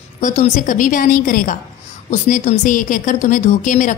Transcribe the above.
वह तुमसे कभी ब्याह नहीं करेगा। उसने तुमसे ये कहकर तुम्हें धोखे में रखा।